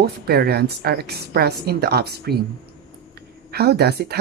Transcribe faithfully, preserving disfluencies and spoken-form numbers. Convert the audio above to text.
Both parents are expressed in the offspring. How does it happen?